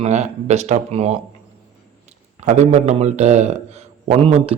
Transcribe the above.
பண்ணுங்கள், பெஸ்ட்டாக பண்ணுவோம். அதே மாதிரி நம்மள்ட்ட 1 மந்த்.